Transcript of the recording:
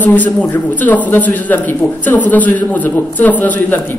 出去是木质部，这个辐射出去是韧皮部，这个辐射出去是木质部，这个辐射出去是韧皮。